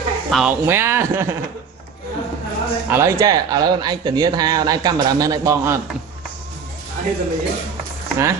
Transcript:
តោកមែនឥឡូវចេះឥឡូវឯងធានាថាឯងកាមេរ៉ាមែនឲ្យបងអត់ ណា?